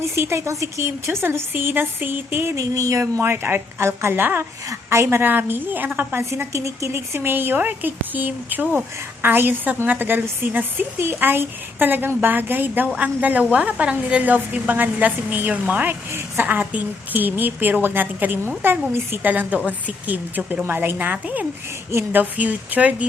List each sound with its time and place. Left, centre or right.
0.0 s speech: right
2.6 s a sound: right
3.0 s a woman's voice: right
4.7 s a sound: right
5.0 s a woman's voice: right
6.3 s a woman's voice: right